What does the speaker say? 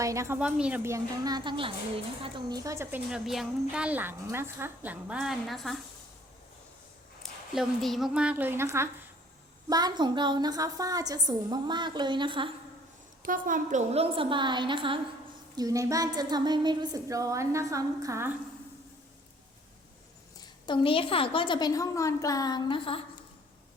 ไปนะคะว่ามีระเบียงทั้งหน้าทั้งหลังเลยนะคะ ตรงนี้ก็จะเป็นระเบียงด้านหลังนะคะ หลังบ้านนะคะ ลมดีมากๆเลยนะคะ บ้านของเรานะคะฝ้าจะสูงมากๆเลยนะคะ เพื่อความโปร่งโล่งสบายนะคะ อยู่ในบ้านจะทำให้ไม่รู้สึกร้อนนะคะลูกค้า ตรงนี้ค่ะก็จะเป็นห้องนอนกลางนะคะ